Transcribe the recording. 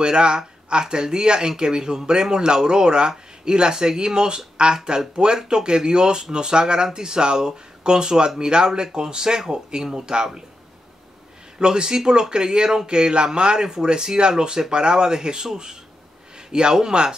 Verá hasta el día en que vislumbremos la aurora y la seguimos hasta el puerto que Dios nos ha garantizado con su admirable consejo inmutable. Los discípulos creyeron que la mar enfurecida los separaba de Jesús. Y aún más,